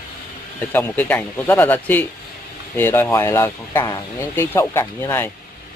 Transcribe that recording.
Để trồng một cây cảnh cũng rất là giá trị thì đòi hỏi là có cả những cái chậu cảnh như này.